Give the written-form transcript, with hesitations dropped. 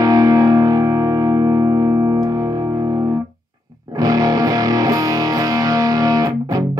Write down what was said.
(no speech)